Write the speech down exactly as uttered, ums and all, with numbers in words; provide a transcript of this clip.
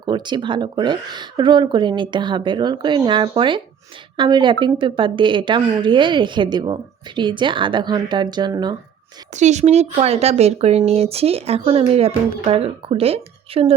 করছি, ভালো করে রোল করে নিতে হবে। রোল করে নেওয়ার পরে আমি র্যাপিং পেপার দিয়ে এটা মুড়িয়ে রেখে দিব ফ্রিজে আধা ঘন্টার জন্য। ত্রিশ মিনিট পর এটা বের করে নিয়েছি। এখন আমি র্যাপিং পেপার খুলে সুন্দর।